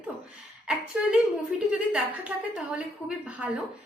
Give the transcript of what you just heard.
তো অ্যাকচুয়ালি মুভিটি যদি দেখা থাকে তাহলে খুবই ভালো।